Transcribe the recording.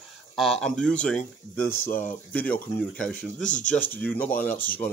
I'm using this video communication. This is just to you. Nobody else is going